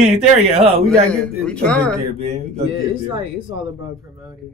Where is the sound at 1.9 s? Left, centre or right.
Right.